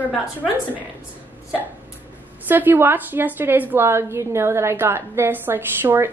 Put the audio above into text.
We're about to run some errands. So if you watched yesterday's vlog, you'd know that I got this like short